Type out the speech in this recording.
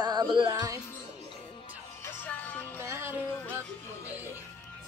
Have a life. No matter what we.